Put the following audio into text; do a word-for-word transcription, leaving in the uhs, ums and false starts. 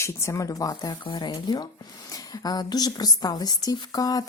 Вчиться малювати акварелью. Дуже проста листівка.